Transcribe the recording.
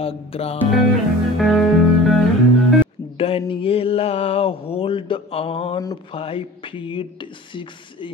Daniela hold on 5 feet 6.